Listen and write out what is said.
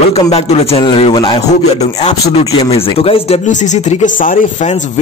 Welcome back to the channel everyone, I hope you are doing absolutely amazing. तो guys WCC 3 के सारे fans